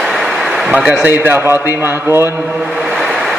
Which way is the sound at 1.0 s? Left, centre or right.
Right.